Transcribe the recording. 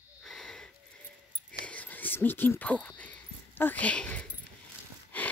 It's making poo. Okay.